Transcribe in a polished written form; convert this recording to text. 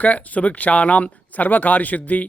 சுபிக்ஷானாம் சர்வகாரிசுத்தி.